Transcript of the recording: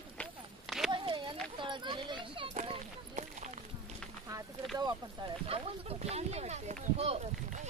यांनी तळ केलेलं आहे, यांचं तळ आहे. हा, तिकडे जाऊ आपण तळ्यात. हो.